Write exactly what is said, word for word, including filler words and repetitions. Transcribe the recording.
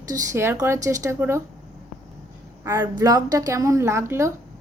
একটু শেয়ার করার চেষ্টা করো। আর ব্লগটা কেমন লাগলো?